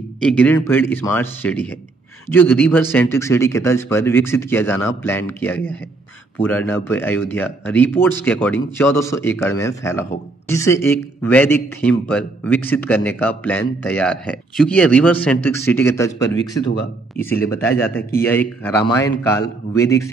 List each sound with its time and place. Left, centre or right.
0.2 s a man's voice: centre